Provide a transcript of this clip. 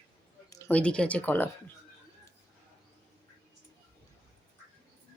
ওইদিকে আছে কলা ফুল।